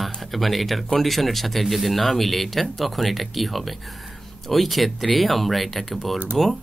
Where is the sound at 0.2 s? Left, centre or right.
Centre.